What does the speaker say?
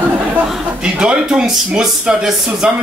Die Deutungsmuster des